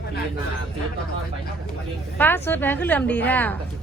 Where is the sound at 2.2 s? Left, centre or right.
Centre.